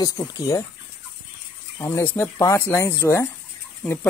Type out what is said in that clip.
Foot की है। हमने इसमें 5 लाइंस जो है निप्पल।